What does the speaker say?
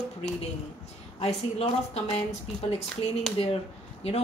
Reading. I see a lot of comments, people explaining their,